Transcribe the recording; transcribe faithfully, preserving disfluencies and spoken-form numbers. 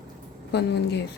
बनवून घ्यायचं.